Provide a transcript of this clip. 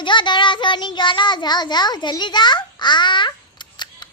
જો દરવાજો ની ગયો, હાલો જાઓ જાઓ, જલ્દી જાઓ. આ.